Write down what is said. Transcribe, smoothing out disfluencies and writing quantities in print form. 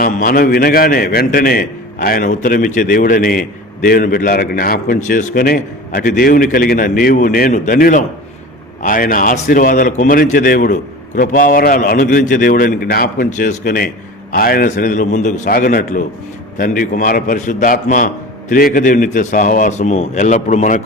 మనం వినగానే వెంటనే ఆయన ఉత్తరమిచ్చే దేవుడని దేవుని బిడ్డలారా జ్ఞాపకం చేసుకొని, అటు దేవుని కలిగిన నీవు నేను ధన్యులం. ఆయన ఆశీర్వాదాలు కుమరించే దేవుడు, కృపావరాలు అనుగ్రహించే దేవుడని జ్ఞాపకం చేసుకుని ఆయన సన్నిధిలో ముందుకు సాగినట్లు తండ్రి, కుమార, పరిశుద్ధాత్మ త్రియేక దేవుని నిత్య సహవాసము ఎల్లప్పుడూ మనకు.